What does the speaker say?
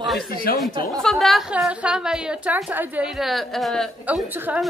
Het is die zoon, toch? Vandaag gaan wij taarten uitdelen. Oh, ze gaan.